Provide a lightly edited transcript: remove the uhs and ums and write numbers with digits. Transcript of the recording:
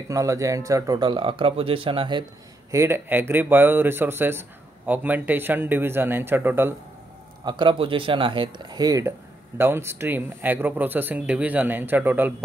Technology यांच्या total 11 position आहेत. Head Agri Bio Resources Augmentation Division यांच्या total 11 position आहेत. Head Downstream Agro Processing Division यांच्या total.